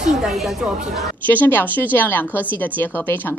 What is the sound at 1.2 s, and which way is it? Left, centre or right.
A woman's voice, left.